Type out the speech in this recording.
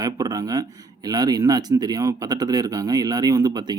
பயப்படுறாங்க. எல்லாரும் என்ன ஆச்சுன்னு தெரியாமல் பதட்டத்திலே இருக்காங்க. எல்லாரையும் வந்து பார்த்தீங்கன்னா.